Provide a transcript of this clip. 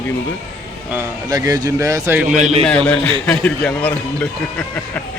ലഗേജിന്റെ സൈഡിൽ മേലെ ഇരിക്കാന്ന് പറഞ്ഞിട്ടുണ്ട്.